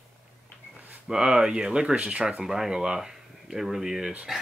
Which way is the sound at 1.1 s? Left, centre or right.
Centre.